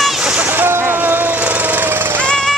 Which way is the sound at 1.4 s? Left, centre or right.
Right.